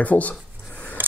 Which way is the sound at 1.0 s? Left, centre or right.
Right.